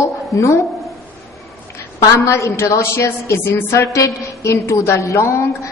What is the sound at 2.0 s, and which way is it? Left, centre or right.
A woman's voice, left.